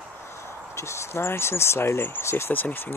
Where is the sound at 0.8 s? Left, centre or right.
Left.